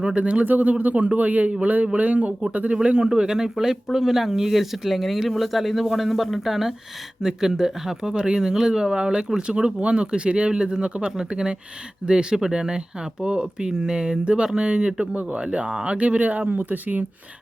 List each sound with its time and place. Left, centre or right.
0.0 s speech: right
0.4 s speech: right; by 8.1 s centre
8.1 s speech: right
9.0 s speech: right
15.1 s speech: right
16.5 s speech: right